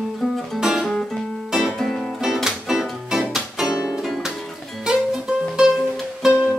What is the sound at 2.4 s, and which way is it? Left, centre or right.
Music, centre.